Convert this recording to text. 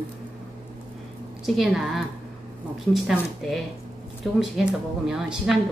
찌개나 뭐 김치 담을 때 조금씩 해서 먹으면 시간도.